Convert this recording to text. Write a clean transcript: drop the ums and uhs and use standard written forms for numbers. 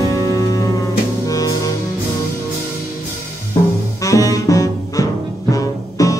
(no speech)